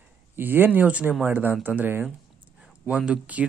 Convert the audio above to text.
ಏನು ಯೋಚನೆ ಮಾಡ್ದ ಅಂತಂದರೆ, ಒಂದು.